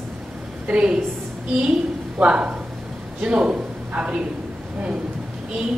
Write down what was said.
3 e 4. De novo, abriu. 1 e.